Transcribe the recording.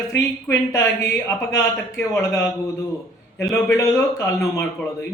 Frequent ಆಗಿ ಅಪಘಾತಕ್ಕೆ ಒಳಗಾಗುವುದು, ಎಲ್ಲೋ ಬೀಳೋದು, ಕಾಲು ನೋವು ಮಾಡ್ಕೊಳ್ಳೋದು.